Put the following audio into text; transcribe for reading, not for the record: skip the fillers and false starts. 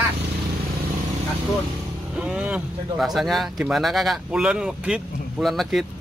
Kasbon. Rasanya gimana, Kakak? Pulen legit. Pulen legit.